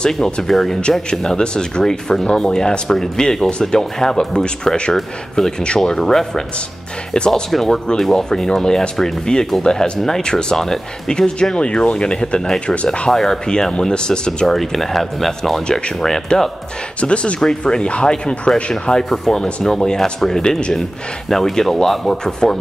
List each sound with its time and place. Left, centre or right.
0.1 s speech: centre
7.5 s speech: centre; by 13.1 s left
13.1 s speech: centre
14.5 s speech: centre
17.0 s speech: left